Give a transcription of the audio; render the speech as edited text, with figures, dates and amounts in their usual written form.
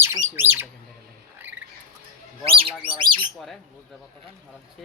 খুশি হয়ে দেখেন দেখেন দেখেন, গরম লাগলে ওরা কি করে বুঝতে পারতেছেন ওরা।